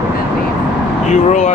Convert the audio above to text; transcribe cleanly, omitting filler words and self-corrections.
And leave. You realize.